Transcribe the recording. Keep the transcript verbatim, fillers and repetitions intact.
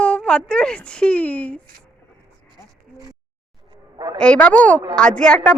পারতে পেরেছিস। এই বাবু, আজকে একটা।